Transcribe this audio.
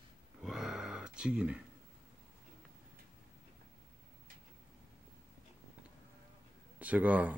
와, 찌기네. 제가.